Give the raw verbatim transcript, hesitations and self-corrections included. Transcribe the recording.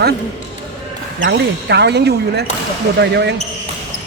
ยังดิกาวยังอยู่อยู่เลยหลุดหน่อยเดียวเอง